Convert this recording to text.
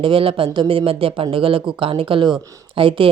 2019 మధ్య పండుగలకు కానుకలు అయితే.